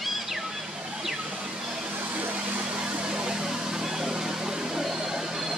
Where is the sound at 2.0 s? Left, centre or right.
Right.